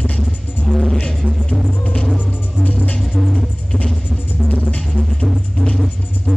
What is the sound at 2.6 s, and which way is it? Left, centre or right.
Music, left.